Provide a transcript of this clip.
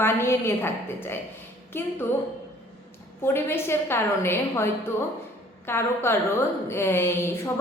মানিয়ে নিয়ে থাকতে চায়। কিন্তু পরিবেশের কারণে হয়তো কারো কারো এই।